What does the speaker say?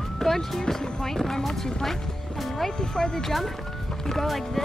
Go into your 2-point, normal 2-point, and right before the jump, you go like this.